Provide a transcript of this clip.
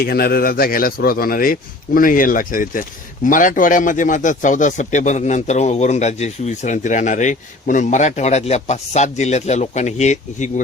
घेणारे, रजा घ्यायला सुरुवात होणार आहे, म्हणून हे लक्षात येतं. मराठवाड्यामध्ये मात्र 14 सप्टेंबर नंतर वरून राज्याची विश्रांती राहणार आहे. म्हणून मराठवाड्यातल्या 5-7 जिल्ह्यातल्या लोकांनी ही.